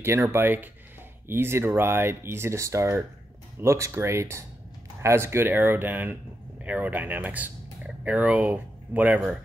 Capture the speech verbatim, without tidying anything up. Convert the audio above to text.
Beginner bike, easy to ride, easy to start, looks great, has good aerodyn aerodynamics, aero whatever.